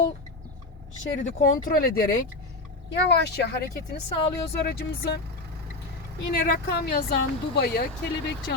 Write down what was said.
Şeridi kontrol ederek yavaşça hareketini sağlıyoruz aracımızın. Yine rakam yazan dubayı kelebek.